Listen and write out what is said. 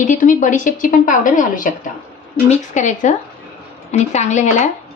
इथे तुम्ही बडीशेपची पण पावडर घालू शकता. मिक्स करायचं आणि चांगलं ह्याला.